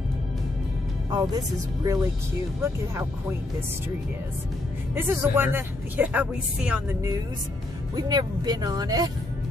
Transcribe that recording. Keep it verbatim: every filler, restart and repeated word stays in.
Oh, this is really cute. Look at how quaint this street is. This is the one that, yeah, we see on the news. We've never been on it.